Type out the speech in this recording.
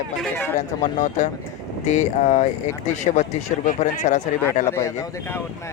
पण शेतकऱ्यांचं म्हणणं होतं ते 3100-3200 रुपयेपर्यंत सरासरी भेटायला पाहिजे. काय होत नाही.